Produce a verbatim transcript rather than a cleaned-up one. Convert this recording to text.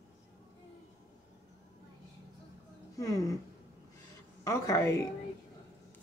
Hmm. Okay.